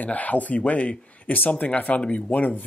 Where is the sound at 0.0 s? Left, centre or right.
Left.